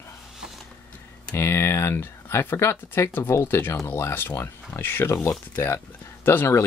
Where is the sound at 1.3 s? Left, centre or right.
Left.